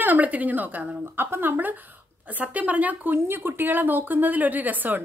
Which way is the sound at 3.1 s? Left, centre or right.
Right.